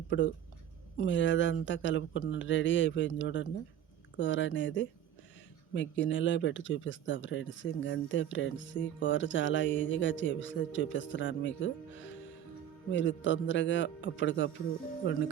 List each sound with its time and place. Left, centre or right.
0.1 s speech: left